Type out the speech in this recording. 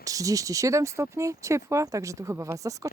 37 stopni ciepła, także tu chyba Was zaskoczę.